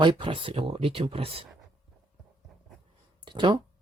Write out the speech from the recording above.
Y 플러스, 요거 리튬 플러스. 됐죠?